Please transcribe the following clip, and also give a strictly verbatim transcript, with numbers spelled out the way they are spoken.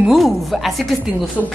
Move. Asikho isidingo.